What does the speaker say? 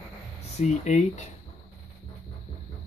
C8.